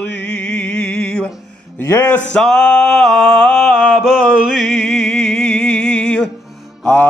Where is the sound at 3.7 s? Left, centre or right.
Centre.